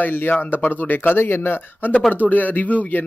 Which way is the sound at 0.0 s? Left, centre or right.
Left.